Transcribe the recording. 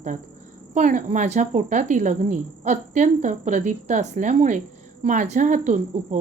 पण माझ्या पोटातील अग्नी अत्यंत प्रदीप्त असल्यामुळे माझ्या हातून.